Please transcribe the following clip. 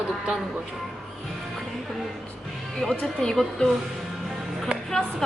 높다는 거죠. 그래, 그럼 어쨌든 이것도 그런 플러스가.